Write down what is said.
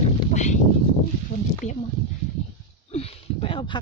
ไป ฝนจะเปียกหมด ไปเอาผัก